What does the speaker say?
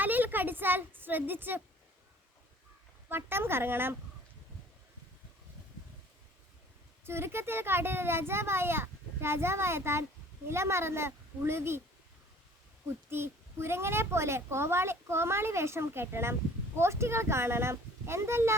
കാലിൽ കടിച്ചാൽ ശ്രദ്ധിച്ച് വട്ടം കറങ്ങണം. ചുരുക്കത്തിൽ കാട്ടിലെ രാജാവായ താൻ നിലമറന്ന് ഉളുവി കുത്തി കുരങ്ങനെ പോലെ കോമാളി വേഷം കെട്ടണം. ഗോഷ്ഠികൾ കാണണം. എന്തെല്ലാം.